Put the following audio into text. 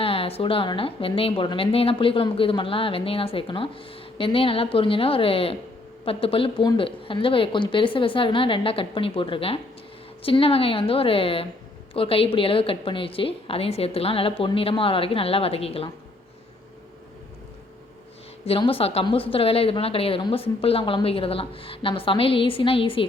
சூடாகணுன்னா வெந்தயம் போடணும். வெந்தயம் தான் புளிக்குழம்புக்கு இது மாதிரிலாம் வெந்தயம் தான் சேர்க்கணும். வெந்தயம் நல்லா பொரிஞ்சோன்னா ஒரு 10 பல் பூண்டு வந்து கொஞ்சம் பெருசு பெருசாக இருக்குன்னா ரெண்டாக கட் பண்ணி போட்டிருக்கேன். சின்ன வெங்காயம் வந்து ஒரு கைப்பிடி அளவு கட் பண்ணி வச்சு அதையும் சேர்த்துக்கலாம். நல்லா பொன்னிறமாக வர வரைக்கும் நல்லா வதக்கிக்கலாம். இது ரொம்ப கம்பு சுற்றுற வேலை இது மாதிரிலாம் கிடையாது. ரொம்ப சிம்பிள் தான் குழம்பு வைக்கிறதெல்லாம். நம்ம சமையல் ஈஸினா ஈஸி.